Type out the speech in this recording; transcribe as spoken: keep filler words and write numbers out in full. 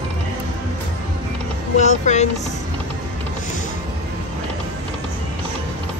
Well, friends,